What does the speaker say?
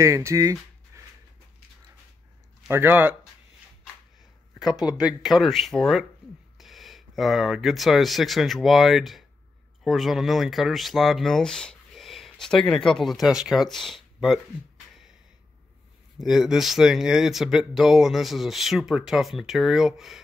K&T. I got a couple of big cutters for it. Good size 6-inch wide horizontal milling cutters, slab mills. It's taking a couple of test cuts, but this thing, it's a bit dull, and this is a super tough material.